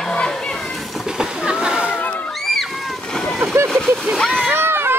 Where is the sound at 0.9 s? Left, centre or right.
Centre.